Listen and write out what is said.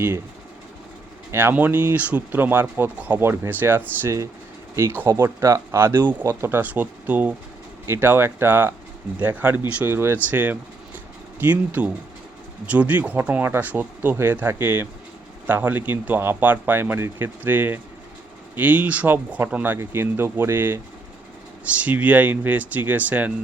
এমনই সূত্র মারফত খবর ভেসে আসছে। এই খবরটা আদৌ কতটা সত্য, এটাও একটা দেখার বিষয় রয়েছে। কিন্তু যদি ঘটনাটা সত্য হয়ে থাকে, তাহলে কিন্তু আপার প্রাইমারির ক্ষেত্রে এই সব ঘটনাকে কেন্দ্র করে সিবিআই ইনভেস্টিগেশন।